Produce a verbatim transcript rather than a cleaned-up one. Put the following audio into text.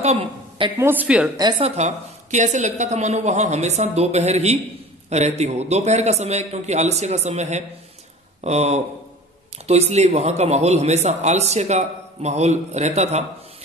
का एटमॉस्फेयर ऐसा था कि ऐसे लगता था मानो वहां हमेशा दोपहर ही रहती हो। दोपहर का समय क्योंकि आलस्य का समय है, तो इसलिए वहां का माहौल हमेशा आलस्य का माहौल रहता था।